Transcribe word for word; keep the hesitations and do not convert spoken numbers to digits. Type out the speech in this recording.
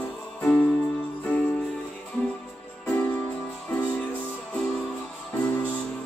Holy name. Yes, I will worship.